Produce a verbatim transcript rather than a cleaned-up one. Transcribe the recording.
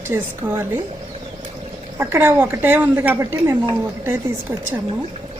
చేసుకోవాలి. అక్కడ ఒకటే ఉంది కాబట్టి మేము ఒకటే తీసుకొచ్చాము.